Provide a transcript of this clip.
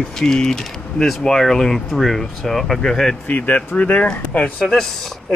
Feed this wire loom through. So I'll go ahead and feed that through there. All right, so this